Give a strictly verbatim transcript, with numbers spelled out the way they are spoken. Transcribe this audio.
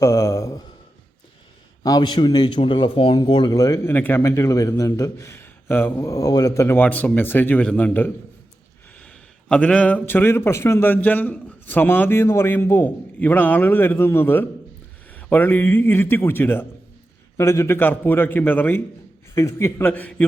ആവശ്യം ഉന്നയിച്ചുകൊണ്ടുള്ള ഫോൺ കോളുകൾ, ഇങ്ങനെ കമൻറ്റുകൾ വരുന്നുണ്ട്. അതുപോലെ തന്നെ വാട്സപ്പ് മെസ്സേജ് വരുന്നുണ്ട്. അതിൽ ചെറിയൊരു പ്രശ്നം എന്താണെന്ന് വെച്ചാൽ, സമാധി എന്ന് പറയുമ്പോൾ ഇവിടെ ആളുകൾ കരുതുന്നത് ഒരാൾ ഇരുത്തി കുഴിച്ചിടുക, എന്നിട്ട് ചുറ്റും കർപ്പൂരമൊക്കെ വിതറി, ഇതൊക്കെയാണ്.